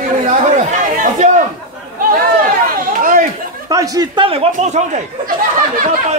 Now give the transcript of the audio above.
来好了，阿张，哎，但是等下我补充者，等下我。